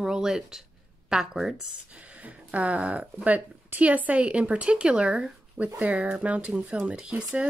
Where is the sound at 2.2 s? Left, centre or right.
Right.